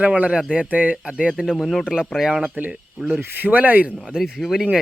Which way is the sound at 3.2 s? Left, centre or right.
Right.